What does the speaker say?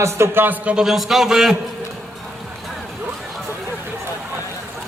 Kask obowiązkowy.